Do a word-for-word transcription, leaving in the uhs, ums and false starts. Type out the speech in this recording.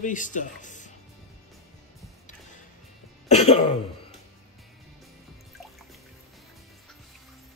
Heavy stuff.